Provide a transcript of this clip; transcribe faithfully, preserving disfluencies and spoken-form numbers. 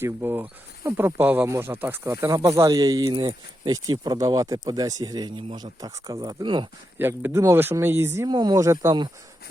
Бо, ну, пропала, можна так сказати. На базарі я її не, не хотів продавати по десять гривень, можна так сказати. Ну, якби думали, що ми її з'їмо, може там.